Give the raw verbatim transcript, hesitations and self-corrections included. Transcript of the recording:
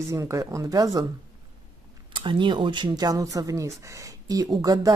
Резинкой он вязан, они очень тянутся вниз. И угадать